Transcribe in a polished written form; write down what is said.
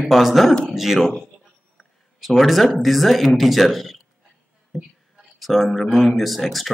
Pass the 0. So what is that? This is an integer. So I'm removing this extra.